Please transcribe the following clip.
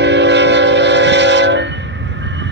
(no speech)